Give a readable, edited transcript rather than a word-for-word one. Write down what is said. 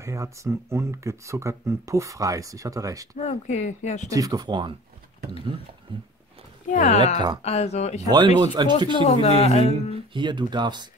Herzen und gezuckerten Puffreis. Ich hatte recht. Okay, ja, stimmt. Tiefgefroren. Ja, lecker. Also ich Wollen wir uns ein Stückchen Hunger. Genehmigen? Hier, du darfst.